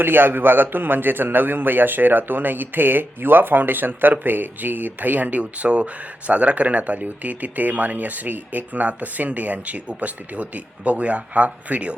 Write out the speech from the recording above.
या विभागातून म्हणजेच नवी मुंबई या शहरातून इथे युवा फाउंडेशनतर्फे जी दहीहंडी उत्सव साजरा करण्यात आली होती, तिथे माननीय श्री एकनाथ शिंदे यांची उपस्थिती होती. बघूया हा व्हिडिओ.